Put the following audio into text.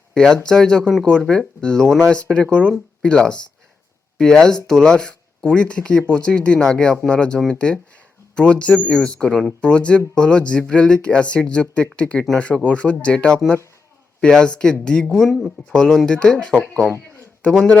পেঁয়াজ চাষ যখন করবে লোনা স্প্রে করুন, প্লাস পেঁয়াজ তোলার 20 থেকে 25 দিন আগে আপনারা জমিতে প্রোজেব ইউজ করুন। প্রোজেব হলো জিব্রেলিক অ্যাসিডযুক্ত একটি কীটনাশক ওষুধ, যেটা আপনার পেঁয়াজকে দ্বিগুণ ফলন দিতে সক্ষম। তো বন্ধুরা।